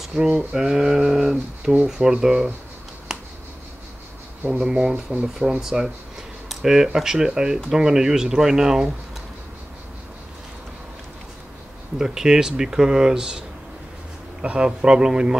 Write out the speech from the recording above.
Screw and two for the from the mount from the front side. Actually, I don't gonna use it right now, the case, because I have problem with